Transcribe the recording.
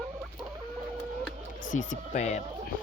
48.